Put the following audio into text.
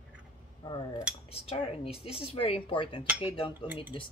Or star anise. This is very important, okay? Don't omit the